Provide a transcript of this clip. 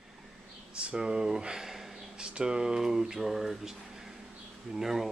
So, stove, drawers, your normal.